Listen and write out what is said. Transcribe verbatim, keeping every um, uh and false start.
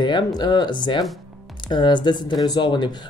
З з децентралізованим.